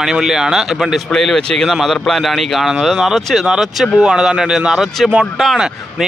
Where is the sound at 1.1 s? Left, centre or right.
Centre.